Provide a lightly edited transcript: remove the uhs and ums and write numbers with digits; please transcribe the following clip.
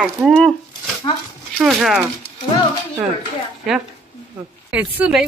小姑，啊，是不是？我跟你一起去。行，嗯，给吃没。